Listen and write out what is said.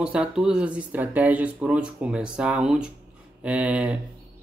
Mostrar todas as estratégias, por onde começar, onde.